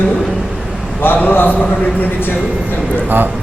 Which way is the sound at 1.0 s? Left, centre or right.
Left.